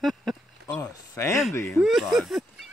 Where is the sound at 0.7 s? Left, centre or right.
Left.